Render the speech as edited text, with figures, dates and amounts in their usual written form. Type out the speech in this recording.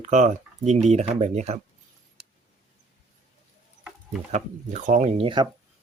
ก็ยิ่งดีนะครับ แบบนี้ครับ นี่ครับจะคล้องอย่างนี้ครับ